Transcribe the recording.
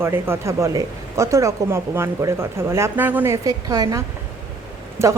করে কথা বলে, কত রকম অপমান করে কথা বলে, আপনার কোনো এফেক্ট হয় না? তখন।